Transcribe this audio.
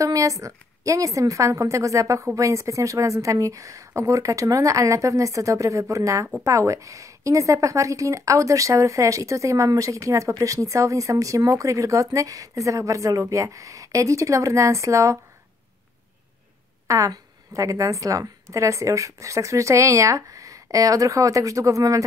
Natomiast ja nie jestem fanką tego zapachu, bo ja nie specjalnie przepadam z nutami ogórka czy melona, ale na pewno jest to dobry wybór na upały. Inny zapach marki Clean, Outdoor Shower Fresh i tutaj mamy już taki klimat poprysznicowy, niesamowicie mokry, wilgotny. Ten zapach bardzo lubię. Diptyque L'Ombre dans l'Eau. A, tak, Dans l'Eau. Teraz już tak z przyzwyczajenia odruchowo tak już długo wymawiam.